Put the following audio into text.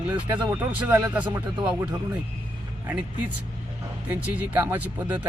त्याचं वटवृक्ष झालं असं म्हटलं तर वावगं ठरू नये. आणि तीच त्यांची जी कामाची पद्धत.